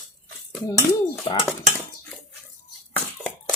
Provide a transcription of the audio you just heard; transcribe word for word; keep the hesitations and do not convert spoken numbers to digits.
อืมปลา